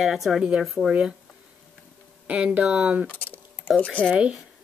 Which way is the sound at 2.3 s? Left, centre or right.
Right.